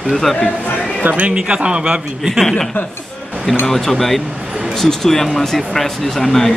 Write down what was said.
Susu sapi. Tapi yang nikah sama babi. Kita mau cobain susu yang masih fresh di sana.